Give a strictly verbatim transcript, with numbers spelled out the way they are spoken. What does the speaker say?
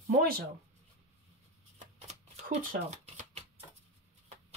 Mooi zo. Goed zo.